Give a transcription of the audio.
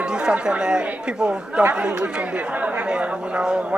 Do something that people don't believe we can do. And, you know,